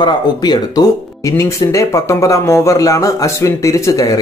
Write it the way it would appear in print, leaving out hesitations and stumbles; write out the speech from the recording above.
ഒപ്പിയെടുത്തു. ഇന്നിംഗ്സിന്റെ 19-ാം ഓവറിലാണ് അശ്വിൻ തിരിച്ചു കയറിയത്.